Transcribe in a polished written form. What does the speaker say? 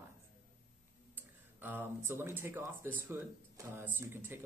So let me take off this hood so you can take a